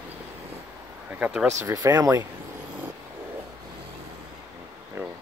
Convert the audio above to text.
I got the rest of your family.